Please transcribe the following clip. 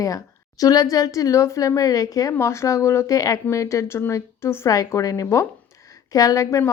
চুলার জালটি লো ফ্লেমে রেখে মশলাগুলোকে 1 মিনিটের জন্য একটু ফ্রাই করে নেব। খেয়াল রাখবেন,